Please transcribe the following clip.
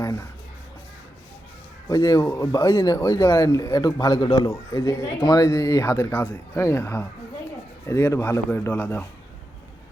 না, ওই যে ওই জায়গায় একটু ভালো করে ডলো। এই যে তোমার এই যে এই হাতের কাছে, এই হ্যাঁ, এদিকে একটু ভালো করে ডলা দাও।